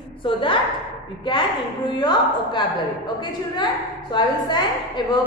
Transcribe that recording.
So that you can improve your vocabulary. Okay children? So I will send a work.